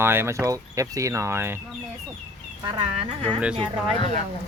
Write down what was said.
อยมาโชว์ FC หน่อย รวมเลสุกปลาร้านะคะ รวมเลสุก เนี่ย100 เดียว